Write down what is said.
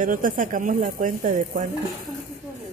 Ahorita sacamos la cuenta de cuánto.